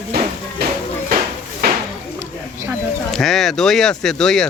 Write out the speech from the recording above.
হ্যাঁ, দই আছে, দই।